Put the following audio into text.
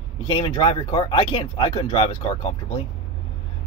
You can't even drive your car. I couldn't drive his car comfortably.